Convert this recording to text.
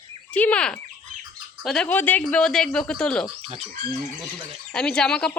কি মা, ও দেখো, ও দেখবে, ও দেখবে, ওকে তোলো। আমি জামা কাপড়।